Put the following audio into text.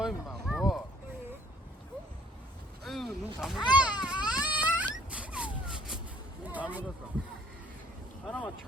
임마, 뭐. 아유, 눈 다 묻었다. 눈 다 묻었어. 사람아.